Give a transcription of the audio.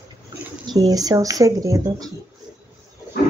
Que esse é o segredo aqui.